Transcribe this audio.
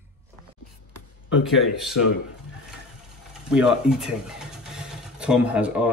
Okay, so we are eating. Tom has